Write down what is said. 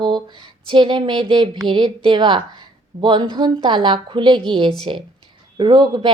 ছেলে মেয়েদের ভেড়ে দেওয়া বন্ধন তালা খুলে গিয়েছে। রোগ।